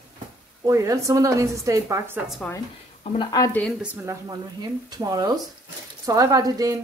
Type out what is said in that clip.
Oil. Some of the onions have stayed back, so that's fine. I'm going to add in, Bismillah ar-Rahman ar-Rahim, tomatoes. So I've added in